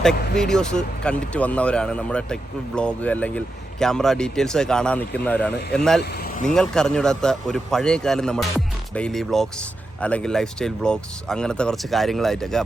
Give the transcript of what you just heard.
Tech videos കണ്ടിട്ട് വന്നവരാണ്, നമ്മുടെ ടെക് ബ്ലോഗ് അല്ലെങ്കിൽ ക്യാമറ ഡീറ്റെയിൽസ് കാണാൻ നിൽക്കുന്നവരാണ്. എന്നാൽ നിങ്ങൾക്കറിഞ്ഞൂടാത്ത ഒരു പഴയ കാലം നമ്മുടെ ഡെയിലി വ്ളോഗ്സ് അല്ലെങ്കിൽ life style vlogs അങ്ങനത്തെ കുറച്ച് കാര്യങ്ങളായിട്ടൊക്കെ.